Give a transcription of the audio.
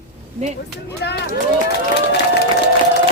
네. 옳습니다.